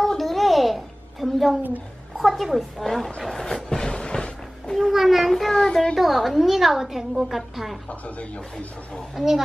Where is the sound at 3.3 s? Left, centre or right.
Centre.